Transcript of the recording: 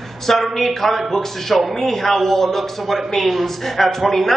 So I don't need comic books to show me how war looks and what it means. At 29,